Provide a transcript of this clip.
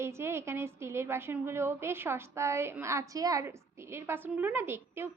এই যে এখানে স্টিলের বাসনগুলো বেশ সস্তায় আছে, আর স্টিলের বাসনগুলো না দেখতেও।